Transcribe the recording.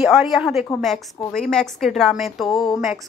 और यहाँ देखो मैक्स को, भाई मैक्स के ड्रामे तो मैक्स।